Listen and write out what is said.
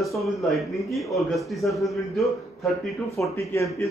Storm with lightning की, और gusty surface wind जो 30 to 40 kmph।